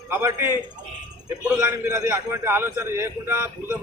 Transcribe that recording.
కాబట్టి ఎప్పుడు కానీ మీరు అది అటువంటి ఆలోచన చేయకుండా బురద.